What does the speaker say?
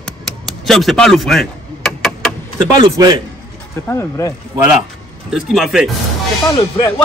Chef, c'est pas le vrai. C'est pas le vrai. C'est pas le vrai. Voilà. C'est ce qu'il m'a fait. C'est pas le vrai.